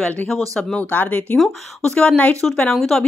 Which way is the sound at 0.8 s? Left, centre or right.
Left.